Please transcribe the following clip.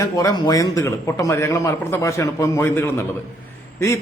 കുറെ മൊയന്തുകൾ, പൊട്ടന്മാർ, ഞങ്ങളെ മലപ്പുറത്തെ ഭാഷയാണ് ഇപ്പോൾ മൊയന്തുകൾ എന്നുള്ളത്. ഈ